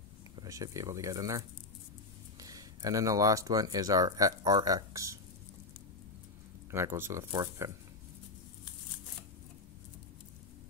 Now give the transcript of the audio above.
But I should be able to get in there. And then the last one is our RX, and that goes to the fourth pin.